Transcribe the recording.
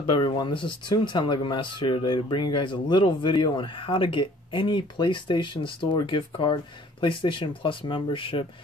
Up everyone, this is Toontown Lego Master here today to bring you guys a little video on how to get any PlayStation Store gift card, PlayStation Plus membership.